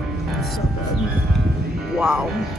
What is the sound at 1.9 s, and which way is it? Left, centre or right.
Speech, centre.